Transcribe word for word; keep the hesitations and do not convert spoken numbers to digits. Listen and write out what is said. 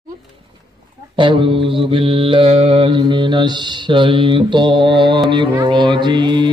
أعوذ بالله من الشيطان الرجيم.